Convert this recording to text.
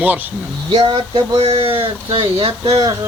Моршина. Я тебе це, я теж.